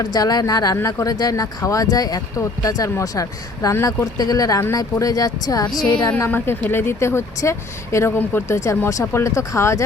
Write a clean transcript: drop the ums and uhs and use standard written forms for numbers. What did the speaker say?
জ্বালায় না রান্না করা যায় না খাওয়া যায়, এত অত্যাচার মশার। রান্না করতে গেলে রান্নায় পড়ে যাচ্ছে, আর সেই রান্না আমাকে ফেলে দিতে হচ্ছে, এরকম করতে হচ্ছে। আর মশা পড়লে তো খাওয়া যায়।